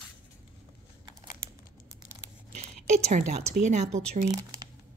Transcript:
It turned out to be an apple tree.